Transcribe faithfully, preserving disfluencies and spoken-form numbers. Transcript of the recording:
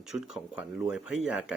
ชุดของขวัญรวยพระยาไก